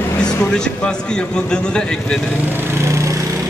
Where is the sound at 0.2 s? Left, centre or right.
Centre.